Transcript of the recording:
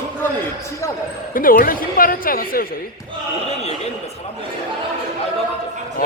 흰건이 티가 나. 근데 원래 흰 발했지 않았어요 저희? 오늘이 얘기했는데 사람들이 알던하죠.